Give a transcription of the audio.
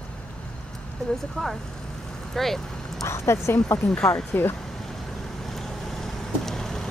And there's a car. Great. Oh, that same fucking car, too.